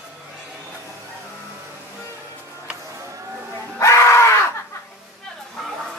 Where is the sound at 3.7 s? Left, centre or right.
Left.